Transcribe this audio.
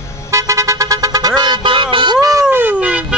There we go. Woo!